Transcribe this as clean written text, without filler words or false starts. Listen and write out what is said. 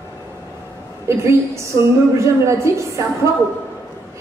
Et puis, son objet emblématique, c'est un poireau.